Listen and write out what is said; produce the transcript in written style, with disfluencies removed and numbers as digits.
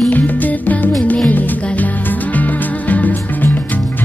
ගීත පවනේ ගලා.